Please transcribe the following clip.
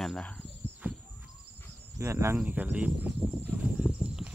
ນລະ ເຮືອນຫຼັງນີ້ກໍລິບ.